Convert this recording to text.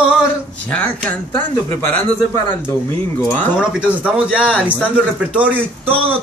Ya cantando, preparándose para el domingo, ¿ah? Cómo no, Pitusa, estamos ya alistando el repertorio y todo.